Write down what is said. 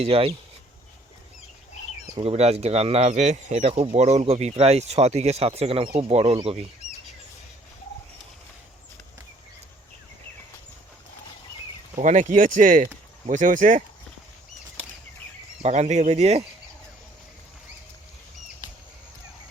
যাই। ওলকপিটা আজকে রান্না হবে। এটা খুব বড় ওলকপি, প্রায় 600 থেকে 700 গ্রাম, খুব বড় ওলকপি। ওখানে কি হচ্ছে বসে বসে বাগান থেকে বেরিয়ে?